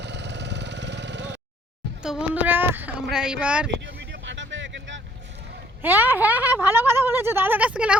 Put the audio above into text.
তো বন্ধুরা আমরা এবার, হ্যাঁ হ্যাঁ হ্যাঁ, ভালো কথা বলেছে দাদার কাছ থেকে। না।